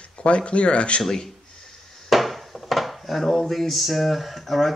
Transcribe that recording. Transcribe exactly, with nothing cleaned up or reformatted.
Quite clear actually. And all these uh,